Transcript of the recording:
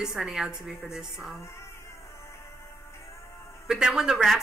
Signing out to me for this song. But then when the rap